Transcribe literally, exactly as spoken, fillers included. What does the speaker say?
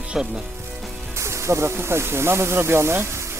Potrzebne. Dobra, słuchajcie, mamy zrobione.